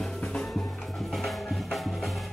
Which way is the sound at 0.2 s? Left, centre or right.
Centre.